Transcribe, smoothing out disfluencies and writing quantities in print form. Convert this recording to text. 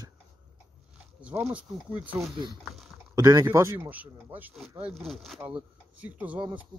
З вами спілкується один. Є Один екіпаж? дві машини, бачите, одна і друга. Але всі, хто з вами спілкується,